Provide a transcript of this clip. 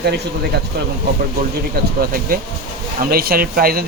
সুতোতে কাজ করা এবং কপার গোল্ড জরি কাজ করা থাকবে। আমরা এই শাড়ির প্রাইসও।